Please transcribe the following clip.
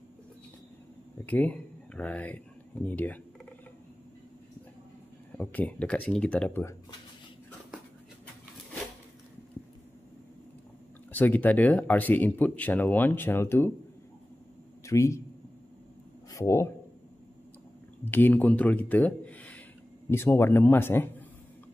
Okay, right. Ini dia. Okay, dekat sini kita ada apa? So kita ada RCA input, channel 1, channel 2, 3, 4. Gain control kita. Ni semua warna emas eh.